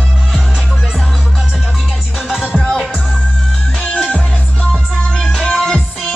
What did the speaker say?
태국에서 걱정 여기까지 win by the throat. Being the greatest of all time in fantasy.